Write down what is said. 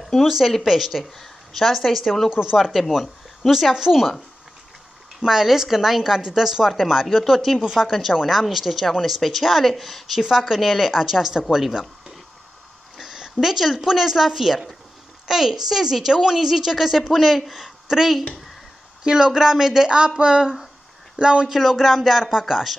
Nu se lipește. Și asta este un lucru foarte bun. Nu se afumă, mai ales când ai în cantități foarte mari. Eu tot timpul fac în ceaune, am niște ceaune speciale și fac în ele această colivă. Deci îl puneți la fiert. Ei, se zice, unii zice că se pune 3 kg de apă la 1 kg de arpacaș.